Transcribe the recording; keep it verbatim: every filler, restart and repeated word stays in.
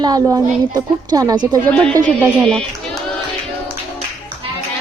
आलो आम्ही. इथं खूप छान असं त्याचा बड्डे सुद्धा झाला.